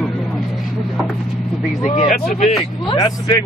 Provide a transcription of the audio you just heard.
As big as they get. That's the big.